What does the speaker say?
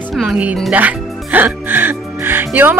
Menghindar. Yo.